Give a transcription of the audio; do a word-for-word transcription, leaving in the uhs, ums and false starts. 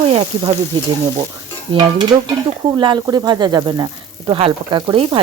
ওই একইভাবে ভেজে নেব। পেঁয়াজগুলোও কিন্তু খুব লাল করে ভাজা যাবে না, একটু হালকা করেই ভাজা।